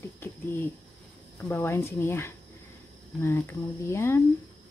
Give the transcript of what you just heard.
Sedikit di kebawain sini ya. Nah, kemudian.